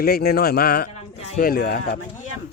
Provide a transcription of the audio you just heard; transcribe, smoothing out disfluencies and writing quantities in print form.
เล็กๆน้อยๆมาช่วยเหลือครับ มาเยี่ยม